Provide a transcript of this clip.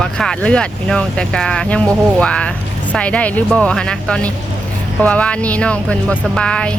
ว่าขาดเลือดพี่น้องแต่ก็ยังบ่ฮู้ว่าใส่ได้หรือบ่หั้นนะตอนนี้ เพราะว่าวานนี้น้องเพิ่นบ่สบาย